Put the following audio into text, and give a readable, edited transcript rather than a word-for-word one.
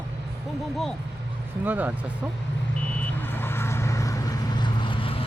000. 신가드 안 찼어?